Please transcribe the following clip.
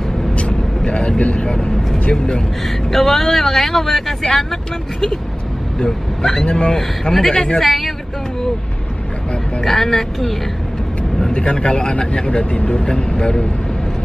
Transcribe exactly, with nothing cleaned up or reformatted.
Gak adil sekarang. Cium dong. Gak boleh, makanya gak boleh kasih anak nanti. Duh, katanya mau kamu gak nanti kasih ingat. Sayangnya bertumbuh. Gak apa-apa. Ke anaknya. Nanti kan kalau anaknya udah tidur kan baru.